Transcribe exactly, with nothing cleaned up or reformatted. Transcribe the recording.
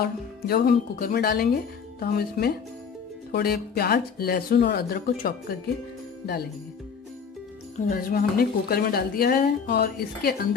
और जब हम कुकर में डालेंगे तो हम इसमें थोड़े प्याज, लहसुन और अदरक को चॉप करके डालेंगे। तो राजमा हमने कुकर में डाल दिया है और इसके अंदर।